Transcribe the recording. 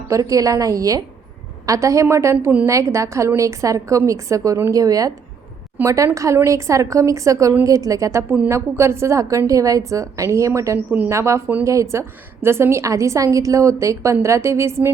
वापर केला नाही आहे. आता हे मटण पुन्हा एकदा खालून एकसारखं मिक्स करून घेऊयात. मटण खालून एकसारखं मिक्स करून घेतलं की आता पुन्हा कुकरचं झाकण ठेवायचं आणि हे मटण पुन्हा वाफवून घ्यायचं. जसं मी आधी सांगितलं होतं, एक 15 ते 20 मिनिट.